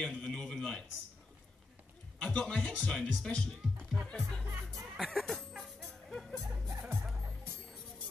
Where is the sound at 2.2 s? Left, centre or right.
Centre.